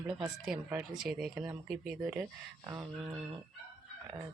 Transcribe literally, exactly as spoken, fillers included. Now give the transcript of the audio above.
നമ്മൾ first embroidery ചെയ്തേക്കുന്നത് നമുക്കിപ്പോൾ ഇതൊരു.